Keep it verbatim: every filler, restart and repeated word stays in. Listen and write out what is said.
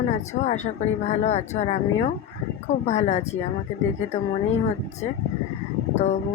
আছো? আশা করি ভালো আছো, আর আমিও খুব ভালো আছি। আমাকে দেখে তো মনেই হচ্ছে। তো।